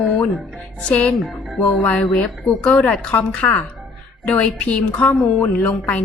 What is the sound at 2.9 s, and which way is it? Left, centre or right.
A woman's voice, centre.